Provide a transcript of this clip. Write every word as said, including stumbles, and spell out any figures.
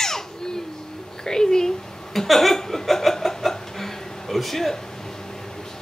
Crazy. Oh shit.